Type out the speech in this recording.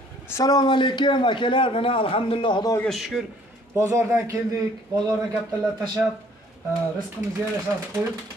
Assalomu alaykum akalar, mana alhamdulillah, Xudoga shukr, bozordan keldik, bozordan kaptarlar tashlab, rizqimizga yarashasi qo'yib.